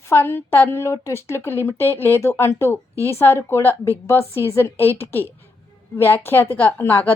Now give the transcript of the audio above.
Fun, టర్న్లు, ట్విస్టులకు లిమిటే లేదు అంటూ ఈసారి కూడా big boss season 8కి వ్యాఖ్యాతగా నాగార్జున.